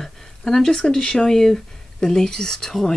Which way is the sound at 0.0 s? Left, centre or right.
Centre.